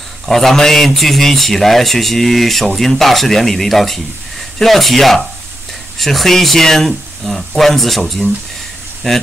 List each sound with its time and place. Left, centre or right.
0.3 s speech: centre